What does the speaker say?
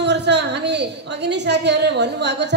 वर्ष हामी अघि नै साथीहरूले भन्नुभएको छ।